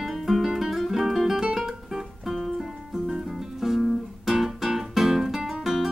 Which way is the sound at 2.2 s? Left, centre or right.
Centre.